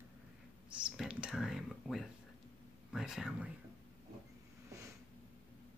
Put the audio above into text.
Spent time with my family.